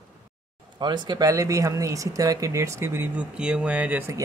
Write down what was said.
और इसके पहले भी हमने इसी तरह के डेट्स के भी रिव्यू किए हुए हैं, जैसे कि।